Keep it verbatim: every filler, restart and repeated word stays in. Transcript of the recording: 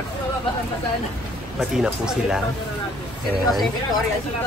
Pati na po sila. Ayan.